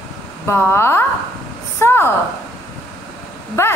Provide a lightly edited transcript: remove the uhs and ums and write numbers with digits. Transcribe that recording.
Ba, sa. Bus.